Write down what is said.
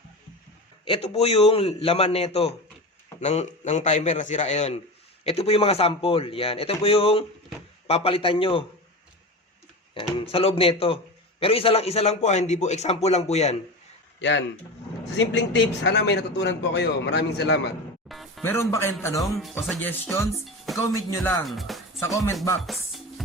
Ito po yung laman nito ng timer na sira. Ayan. Ito po yung mga sample. Yan. Ito po yung papalitan nyo. Yan. Sa loob nito. Pero isa lang, isa lang po, hindi po. Example lang po yan. Yan. Sa simpleng tips, sana may natutunan po kayo. Maraming salamat. Meron ba kayong tanong o suggestions? I-comment nyo lang sa comment box.